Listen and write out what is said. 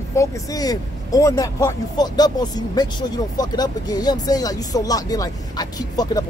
Focus in on that part you fucked up on so you make sure you don't fuck it up again. You know what I'm saying? Like, you so locked in, like, I keep fucking up.